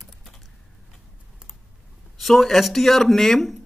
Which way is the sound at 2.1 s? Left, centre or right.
Centre.